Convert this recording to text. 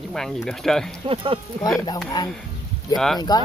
Chứ không ăn gì nữa hết trơn. Có gì đâu mà ăn. Vịt này có.